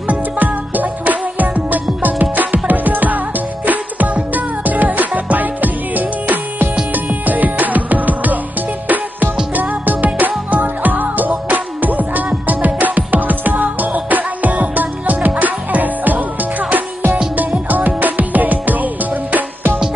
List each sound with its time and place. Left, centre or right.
0.0 s music: right